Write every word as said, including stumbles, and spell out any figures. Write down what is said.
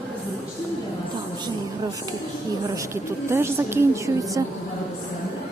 Так, вже іграшки, іграшки тут теж закінчуються.